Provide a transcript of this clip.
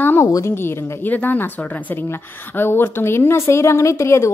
ஒதுங்கி இருங்க. இதை தான் நான் சொல்கிறேன், சரிங்களா? ஒருத்தவங்க என்ன செய்கிறாங்கன்னே தெரியாது.